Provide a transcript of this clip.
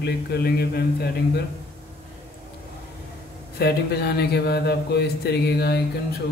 Click कर लेंगे friends setting पर। सेटिंग पे जाने के बाद आपको इस तरीके का आइकन शो।